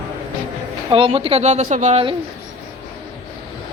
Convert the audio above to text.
Awan mo ti kadwada sa bali.